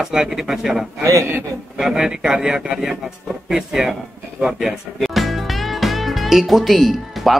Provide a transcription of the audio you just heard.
Lagi di masyarakat, karena ini karya-karya masterpiece yang luar biasa. Ikuti.